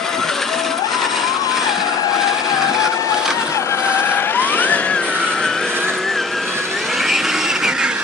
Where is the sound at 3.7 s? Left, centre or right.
Left.